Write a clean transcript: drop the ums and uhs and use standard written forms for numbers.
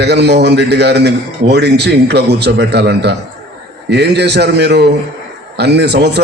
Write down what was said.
జగన్మోహన్ రెడ్డి గారిని ఓడించి ఇంట్లో కూర్చోబెట్టాలంట. ఏం చేశారు మీరు? అన్ని సంవత్సరాలు.